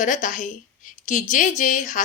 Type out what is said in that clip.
करत आहे की जे जे.